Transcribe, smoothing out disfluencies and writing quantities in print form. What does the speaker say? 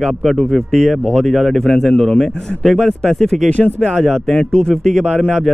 आपका 250 है, बहुत ही ज़्यादा डिफरेंस है इन दोनों में। तो एक बार स्पेसिफिकेशंस पे आ जाते हैं। 250 के बारे में आप।